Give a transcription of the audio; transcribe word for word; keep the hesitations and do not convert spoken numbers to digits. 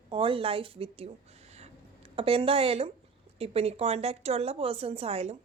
All life with you. അപ്പോൾ എന്തായാലും ഇപ്പം ഇനി കോണ്ടാക്റ്റ് ഉള്ള പേഴ്സൺസ് ആയാലും.